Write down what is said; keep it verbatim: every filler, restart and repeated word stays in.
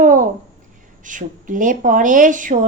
শুকলে পরে।